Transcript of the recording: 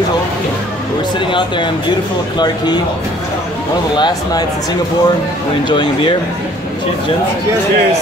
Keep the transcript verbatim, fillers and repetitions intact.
We're sitting out there in beautiful Clarke Quay. One of the last nights in Singapore. We're enjoying a beer. Cheers, gents. Cheers. Cheers.